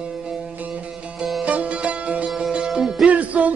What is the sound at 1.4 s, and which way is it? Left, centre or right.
Music, right.